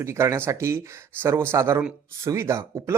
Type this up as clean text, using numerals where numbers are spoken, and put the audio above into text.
करण्यासाठी सर्वसाधारण सुविधा उपलब्ध.